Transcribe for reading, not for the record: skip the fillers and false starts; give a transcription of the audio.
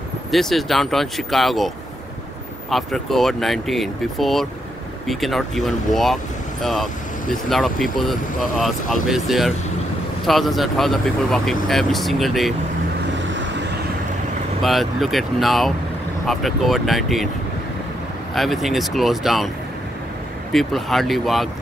This is downtown Chicago after COVID-19. Before, we cannot even walk. There's a lot of people always there. Thousands and thousands of people walking every single day. But look at now, after COVID-19, everything is closed down. People hardly walk.